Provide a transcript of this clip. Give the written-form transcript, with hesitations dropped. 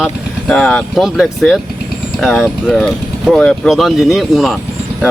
কমপ্লেক্সের প্রধান যিনি উনার।